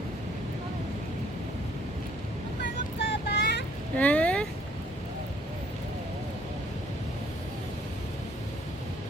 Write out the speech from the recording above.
엄마 이거 봐봐. 응?